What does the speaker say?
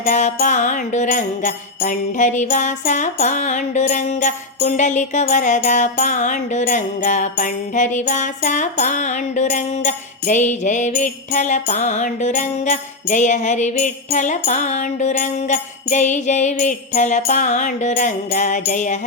Panduranga ಪಂಢರಿವಾಸ Panduranga Pundalika Varada Panduranga ಪಂಢರಿವಾಸ Panduranga Jai Jai Vitthala Panduranga Jaya Hari Vitthala Panduranga Jai Jai Vitthala Panduranga Jaya.